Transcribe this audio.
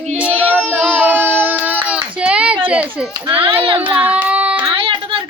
சரி சரி சரி. ஆயாட்ட தான்.